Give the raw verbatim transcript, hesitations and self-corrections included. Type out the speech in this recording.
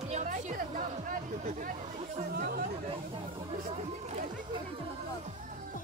Мне вообще.